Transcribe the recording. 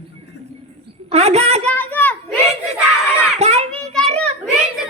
अग अग अग, काय मी करू?